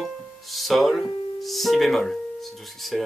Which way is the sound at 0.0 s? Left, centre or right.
Centre.